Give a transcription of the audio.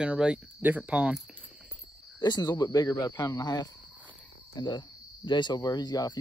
Spinnerbait, different pond. This one's a little bit bigger, about a pound and a half. And Jace over there, he's got a few.